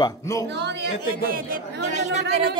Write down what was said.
No, No, de gallina, pero es de